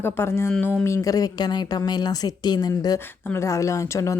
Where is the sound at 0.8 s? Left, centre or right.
Left.